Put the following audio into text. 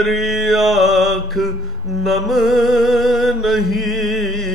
आँख नम नहीं।